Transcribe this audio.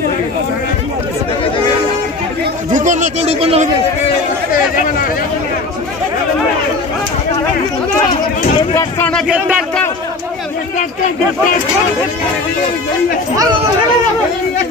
ঢুকবেন না, কেউ ঢুকবেন না। গেটটা আটকাও, গেটটা আটকাও, গেটটা আটকাও।